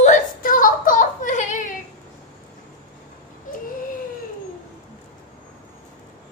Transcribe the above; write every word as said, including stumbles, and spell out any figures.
Stop of it.